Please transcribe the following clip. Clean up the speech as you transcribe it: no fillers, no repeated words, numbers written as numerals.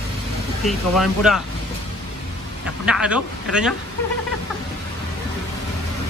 Okey, kawan pun dah penat lah tu katanya.